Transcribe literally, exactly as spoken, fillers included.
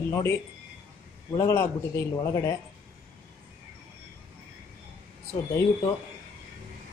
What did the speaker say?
ಇಲ್ಲಿ ನೋಡಿ, ಹುಳಗಳಾಗ್ಬಿಟ್ಟಿದೆ ಇಲ್ಲಿ ಒಳಗಡೆ. ಸೊ ದಯವಿಟ್ಟು.